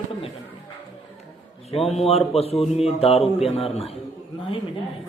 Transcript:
पण नाही पिणार. सोमवारपासून मी दारू पिणार नाही. नाही म्हणजे नाही.